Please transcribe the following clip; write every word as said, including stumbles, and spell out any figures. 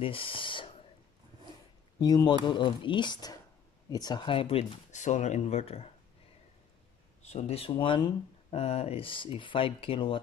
This new model of East, it's a hybrid solar inverter. So this one uh, is a five kilowatt.